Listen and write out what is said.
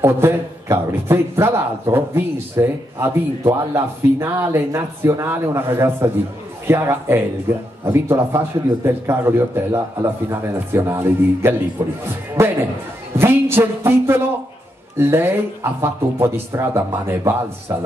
Hotel Caroli, che tra l'altro ha vinto alla finale nazionale una ragazza di Chiara Elg, ha vinto la fascia di Hotel Caroli Hotel alla finale nazionale di Gallipoli. Bene, vince il titolo, lei ha fatto un po' di strada ma ne valsa.